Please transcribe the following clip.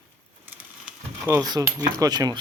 Колесо відкочуємо.